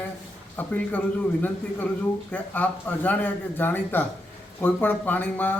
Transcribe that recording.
Appeal કરું છું, વિનંતી કરું છું કે આપ અજાણ્યા કે જાણીતા કોઈપણ પાણીમાં.